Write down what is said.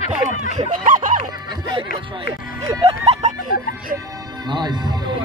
Let's try again, let's try again. Nice.